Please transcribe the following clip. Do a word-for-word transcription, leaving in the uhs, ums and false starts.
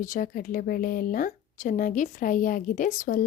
ಬೀಜ ಕಡಲೆಬೇಳೆ ಎಲ್ಲ ಚೆನ್ನಾಗಿ ಫ್ರೈ ಆಗಿದೆ. ಸ್ವಲ್ಪ.